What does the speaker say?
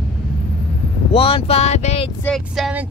1, 5, 8, 6, 7.